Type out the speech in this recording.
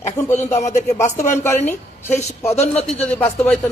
এখন পর্যন্ত আমাদেরকে বাস্তবায়ন করেনি। সেই পদোন্নতি যদি বাস্তবায়িত।